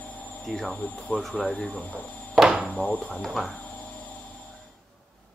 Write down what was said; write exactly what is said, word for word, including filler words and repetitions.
地上会拖出来这种毛团团。